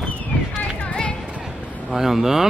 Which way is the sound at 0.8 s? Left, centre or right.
Left.